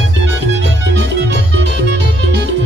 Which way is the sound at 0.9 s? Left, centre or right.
Right.